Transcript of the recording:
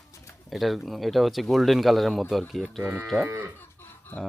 এটা হচ্ছে গোল্ডেন কালারের মতো আর কি, একটা অনেকটা।